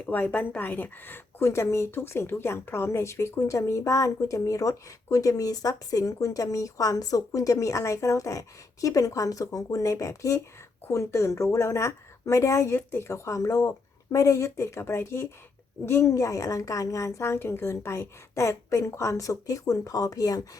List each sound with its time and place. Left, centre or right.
0.0 s a woman's voice: centre; by 20.5 s left